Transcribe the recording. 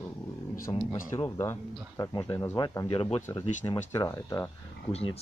Улица мастеров, да, так можно и назвать, там, где работают различные мастера. Это кузнецы.